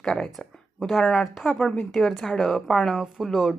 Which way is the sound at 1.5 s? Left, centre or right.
Centre.